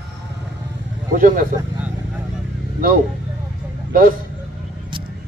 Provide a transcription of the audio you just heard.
Bhujangasana. 9, 10.